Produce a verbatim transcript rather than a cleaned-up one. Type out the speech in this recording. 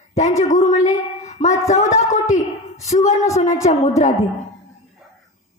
त्यांचे गुरु म्हणले, मला चौदा कोटी सुवर्ण सोन्याच्या मुद्रा दे.